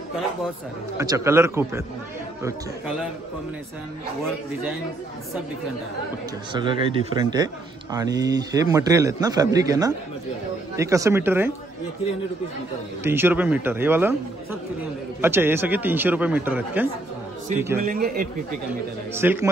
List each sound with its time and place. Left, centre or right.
0.9 s a man's voice: centre
6.5 s a man's voice: centre
13.0 s a man's voice: centre
17.8 s speech: right
18.7 s a man's voice: centre